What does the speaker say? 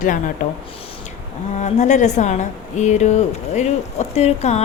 ാണ് കേട്ടോ. നല്ല രസമാണ്. ഈ ഒരു ഒത്തൊരു.